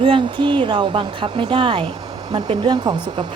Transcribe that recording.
เรื่องที่เราบังคับไม่ได้ มันเป็นเรื่องของสุขภาพ